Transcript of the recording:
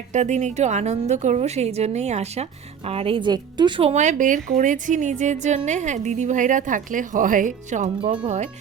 একটা দিন একটু আনন্দ করব, সেই জন্যেই আসা। আর এই যে একটু সময় বের করেছি নিজের জন্যে, হ্যাঁ দিদিভাইরা থাকলে হয়, সম্ভব হয়।